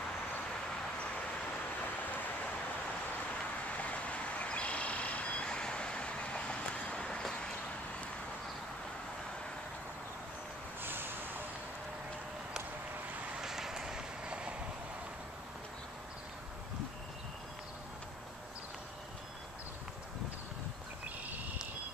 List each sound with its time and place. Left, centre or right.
3.7 s vehicle: left
10.8 s vehicle: right
13.4 s run: centre